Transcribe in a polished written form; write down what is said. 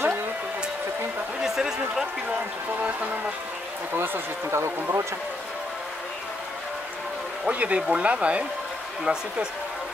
Minutos se pinta. Oye, eres bien rápido. Todo esto nada más. Y todo esto sí es pintado con brocha. Oye, de volada, ¿eh? Las cintas.